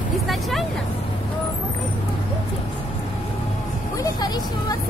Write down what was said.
Изначально вот эти вот буки были коричневого.